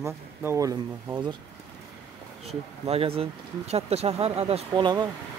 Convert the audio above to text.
Доволен man. Hozir shu magazin, katta shahar, adashib qolaman.